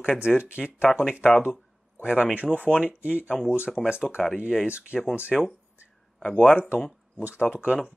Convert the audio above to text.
Quer dizer que está conectado corretamente no fone e a música começa a tocar. E é isso que aconteceu agora. Então a música está tocando.